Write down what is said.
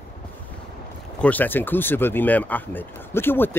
Of course, that's inclusive of Imam Ahmed. Look at what